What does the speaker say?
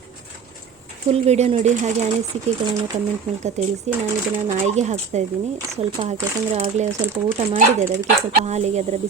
Full video ನೋಡಿ, ಹಾಗೆ ಅನಿಸಿಕೆಗಳನ್ನು ಕಮೆಂಟ್ ಮೂಲಕ ತಿಳಿಸಿ. ನಾನು ಇದನ್ನು ನಾಯಿಗೆ ಹಾಕ್ತಾ ಇದ್ದೀನಿ ಸ್ವಲ್ಪ ಹಾಕಿ, ಯಾಕಂದರೆ ಆಗಲೇ ಸ್ವಲ್ಪ ಊಟ ಮಾಡಿದೆ, ಅದಕ್ಕೆ ಸ್ವಲ್ಪ ಹಾಲಿಗೆ ಅದರ.